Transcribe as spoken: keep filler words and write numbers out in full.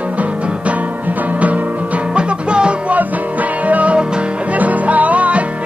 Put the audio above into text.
But the bone wasn't real, and this is how I